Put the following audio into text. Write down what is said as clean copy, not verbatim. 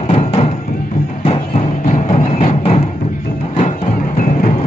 (no speech)